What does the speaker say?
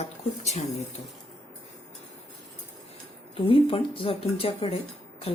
खूप छान येतो. तुम्ही पण जर तुमच्याकडे.